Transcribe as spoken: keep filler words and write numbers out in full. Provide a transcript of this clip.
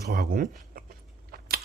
고소하고.